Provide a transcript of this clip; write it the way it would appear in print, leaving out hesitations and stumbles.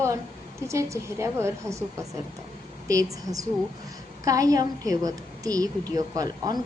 पण तिच्या चेहऱ्यावर हसू पसरतं. तेच हसू कायम ठेवत ती video call on.